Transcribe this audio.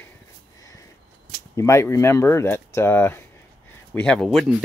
You might remember that we have a wooden